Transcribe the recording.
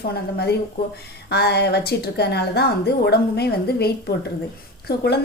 Phone அந்த மாதிரி வச்சிட்ருக்கனால தான் வந்து உடம்புமே வந்து வெயிட் போட்டுருது. ஸோ குழந்தை.